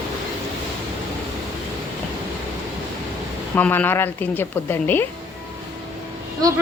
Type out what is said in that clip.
మా మనవరాలు తిని చెప్పుద్దండి.